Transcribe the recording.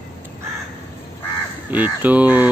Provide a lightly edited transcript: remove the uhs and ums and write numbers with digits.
Itu.